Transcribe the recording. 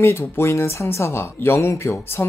돋보이는 상사화, 영웅표,